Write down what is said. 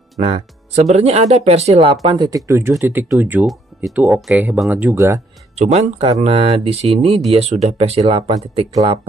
Nah, sebenarnya ada versi 8.7.7 itu oke banget juga. Cuman karena di sini dia sudah versi 8.8.